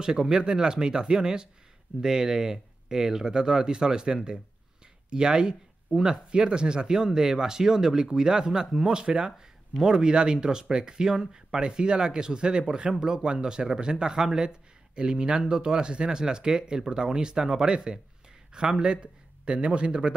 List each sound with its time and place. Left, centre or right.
0.0 s speech: centre
5.9 s speech: centre
6.3 s speech: right